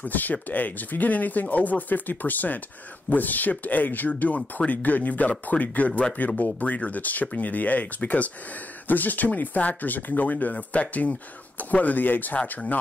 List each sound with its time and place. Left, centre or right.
0.0 s speech: left